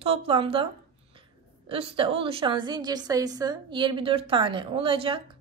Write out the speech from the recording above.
Toplamda üstte oluşan zincir sayısı 24 tane olacak.